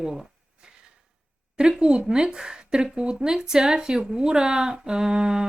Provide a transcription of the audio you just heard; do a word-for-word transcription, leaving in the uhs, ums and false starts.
Трикутник, трикутник, ця фігура. Е,